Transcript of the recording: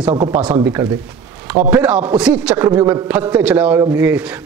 और को pass on भी कर दे, और फिर आप उसी चक्रव्यूह में फंसते चले आओगे।